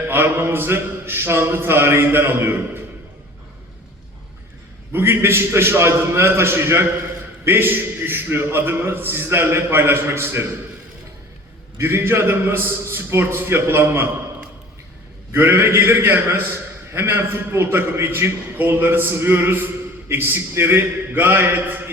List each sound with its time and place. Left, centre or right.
0.1 s a man's voice: right
4.9 s a man's voice: right
11.8 s a man's voice: right
15.3 s a man's voice: right